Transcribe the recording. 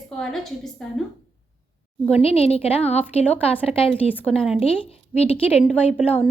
చేసుకోవాలో చూపిస్తాను. గొండి నేను ఇక్కడ హాఫ్ కిలో కాసరకాయలు తీసుకున్నానండి. వీటికి రెండు వైపులా ఉన్న